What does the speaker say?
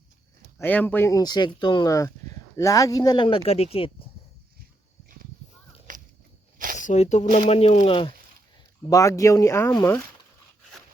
Ayan po yung insektong lagi na lang nagkadikit. So ito po naman yung bagyaw ni Ama.